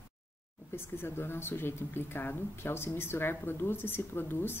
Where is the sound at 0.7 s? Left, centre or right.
Left.